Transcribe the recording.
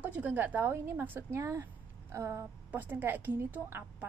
Aku juga nggak tahu ini maksudnya posting kayak gini tuh apa.